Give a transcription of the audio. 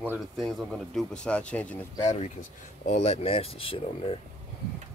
One of the things I'm gonna do besides changing this battery, because all that nasty shit on there.